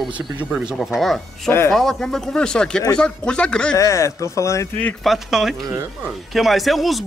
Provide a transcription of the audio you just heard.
Você pediu permissão pra falar? Só fala quando vai conversar, aqui é coisa grande. É, tô falando entre patrão aqui. É, mano. O que mais? Tem alguns